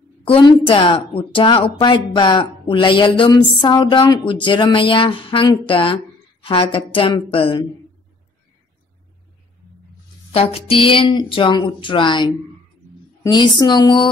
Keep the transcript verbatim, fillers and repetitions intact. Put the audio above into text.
Kumta uta upat ba ulayalum saudong u Jeremiah hangta ha ka temple. Kaktien jong utrai. Ngis ngongo.